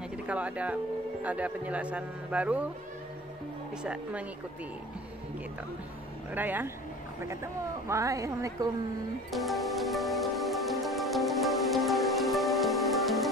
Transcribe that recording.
Jadi kalau ada penjelasan baru bisa mengikuti gitu. Udah ya, sampai ketemu. Bye. Assalamualaikum.